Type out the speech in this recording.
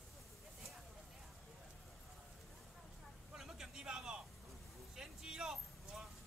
我来要咸猪肉无？咸鸡肉无啊。